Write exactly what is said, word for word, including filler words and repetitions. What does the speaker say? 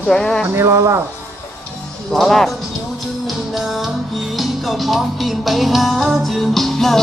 สวยใช่ไหม อันนี้ล้อลาก ล้อลาก ก็พร้อมปีนไปหาจึง